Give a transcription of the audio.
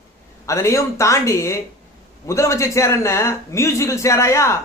அதனையும் தாண்டி முதலமைச்சர் சேர் என்ன மியூசிக்கல் சேராயா?